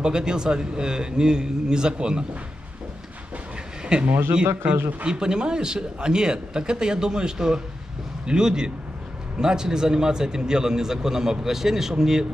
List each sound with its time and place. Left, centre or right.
0.0 s a man's voice: right
3.8 s a man's voice: right